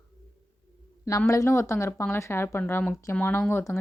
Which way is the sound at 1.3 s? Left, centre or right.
Left.